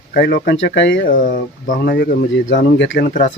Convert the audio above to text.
काही लोकांच्या काही भावना म्हणजे जाणून घेतल्यानंतर असं.